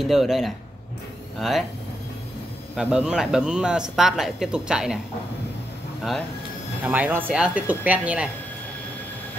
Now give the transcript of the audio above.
Ở đây này. Đấy. Và bấm start lại tiếp tục chạy này. Đấy. Là máy nó sẽ tiếp tục test như này.